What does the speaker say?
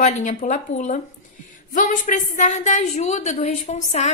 Bolinha pula-pula. Vamos precisar da ajuda do responsável.